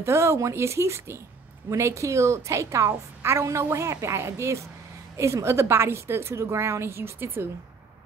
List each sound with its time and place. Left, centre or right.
0.0 s a woman's voice: right